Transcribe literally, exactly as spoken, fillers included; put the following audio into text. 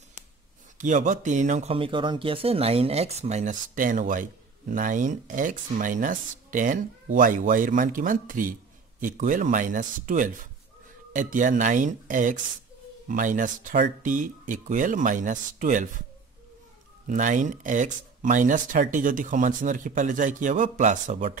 কি হ'ব? তিনি নং সমীকৰণ কি আছে? Nine x minus ten y, nine x minus ten y, ৱাইৰ মান কিমান? Three equal minus twelve. এতিয়া nine x minus thirty equal minus twelve. Nine x minus thirty যদি সমান চিনৰ সিফালে যায় কি হ'ব? প্লাছ হ'ব।